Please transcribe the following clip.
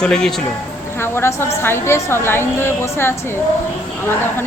চলে গিয়েছিল। হ্যাঁ, ওরা সব সাইডে সব লাইন ধরে বসে আছে। আমাদের ওখানে।